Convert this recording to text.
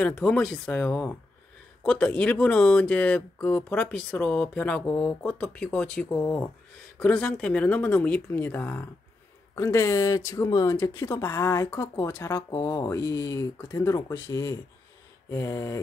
더 멋있어요. 꽃도 일부는 이제 그 보랏빛으로 변하고 꽃도 피고 지고 그런 상태면 너무너무 이쁩니다. 그런데 지금은 이제 키도 많이 컸고 자랐고 이 그 덴드롱 꽃이, 예,